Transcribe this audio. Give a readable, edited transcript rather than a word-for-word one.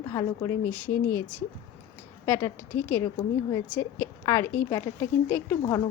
ভালো করে মিশিয়ে নিয়েছি। ব্যাটারটা ঠিক এরকমই হয়েছে। আর এই ব্যাটারটা কিন্তু একটু ঘন।